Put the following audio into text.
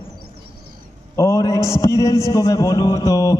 और एक्सपीरियंस को मैं बोलूँ तो।